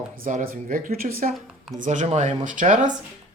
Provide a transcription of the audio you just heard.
Зараз він виключився. Зажимаємо ще раз.